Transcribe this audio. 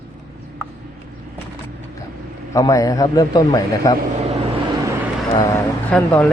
เอาใหม่นะครับ เริ่มต้นใหม่นะครับ ขั้นตอน